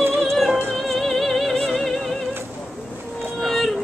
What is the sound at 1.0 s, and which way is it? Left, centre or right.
Music, centre.